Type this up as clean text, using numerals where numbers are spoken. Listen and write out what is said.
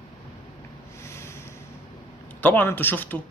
طبعا انتوا شفتوا.